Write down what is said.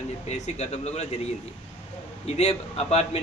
చెప్పేసి గతంలో కూడా జరిగింది. ఇదే అపార్ట్మెంట్.